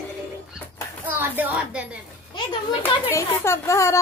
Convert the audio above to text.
ओ दे, ओ दे, दे। कैसे शब्द हरा।